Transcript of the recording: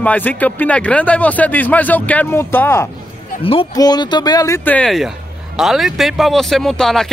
Mas em Campina Grande, aí você diz, mas eu quero montar no pônei também, ali tem aí. Ali tem pra você montar.